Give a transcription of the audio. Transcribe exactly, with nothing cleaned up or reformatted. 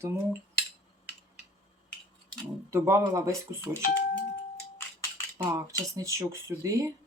Тому додала весь кусочок. Так, часничок сюди.